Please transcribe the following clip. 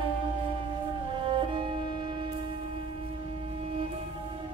(no speech)